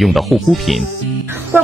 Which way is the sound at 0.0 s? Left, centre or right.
Centre.